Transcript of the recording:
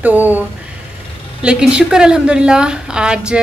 तो लेकिन शुक्र अल्हम्दुलिल्लाह आज।